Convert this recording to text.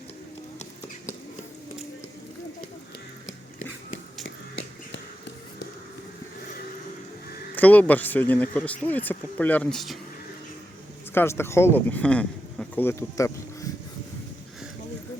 Клубер сьогодні не користується популярністю. Скажете, холодно, а коли тут тепло.